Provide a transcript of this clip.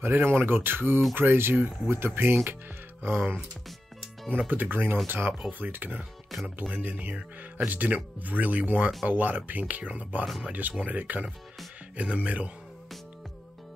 But I didn't want to go too crazy with the pink. When I put the green on top, hopefully it's gonna kind of blend in here. I just didn't really want a lot of pink here on the bottom. I just wanted it kind of in the middle.